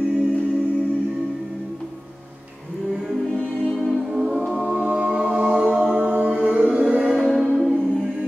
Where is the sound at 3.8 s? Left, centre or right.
Centre.